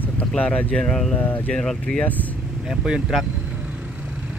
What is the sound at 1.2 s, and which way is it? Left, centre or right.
Speech, left.